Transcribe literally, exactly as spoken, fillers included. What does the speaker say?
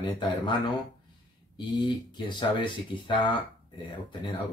Planeta hermano y quién sabe si quizá eh, obtener algo.